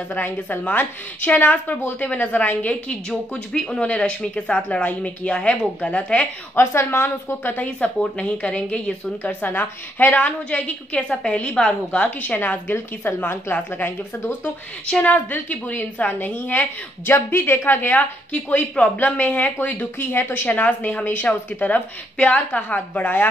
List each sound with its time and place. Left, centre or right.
0.1 s speech: left
3.1 s speech: centre
6.5 s a woman's voice: left
8.0 s speech: left
9.4 s a woman's voice: left; by 12.0 s centre
12.0 s a woman's voice: left
15.0 s speech: left
17.1 s a woman's voice: left
18.3 s speech: left